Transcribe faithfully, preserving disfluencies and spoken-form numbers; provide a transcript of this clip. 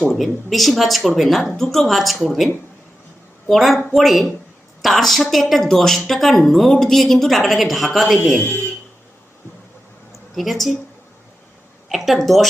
করবেন, বেশি ভাঁজ করবেন না, দুটো ভাঁজ করবেন। করার পরে তার সাথে একটা দশ টাকার নোট দিয়ে কিন্তু টাকাটাকে ঢাকা দেবেন, ঠিক আছে? একটা দশ।